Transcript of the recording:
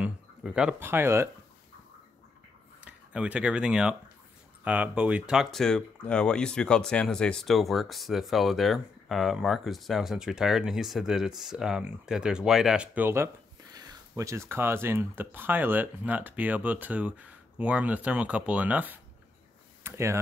We've got a pilot, and we took everything out, but we talked to what used to be called San Jose Stoveworks, the fellow there, Mark, who's now since retired, and he said that it's that there's white ash buildup, which is causing the pilot not to be able to warm the thermocouple enough.